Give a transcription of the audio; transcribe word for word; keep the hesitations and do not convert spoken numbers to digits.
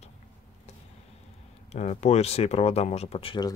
По эр си эй проводам можно подключить.